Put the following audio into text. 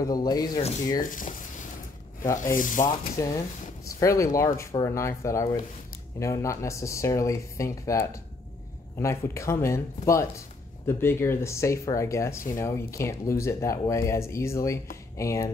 For the Lazer here, got a box in. It's fairly large for a knife that I would, you know, not necessarily think that a knife would come in, but the bigger, the safer, I guess. You know, you can't lose it that way as easily. And